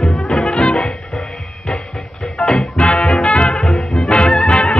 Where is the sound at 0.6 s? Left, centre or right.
Centre.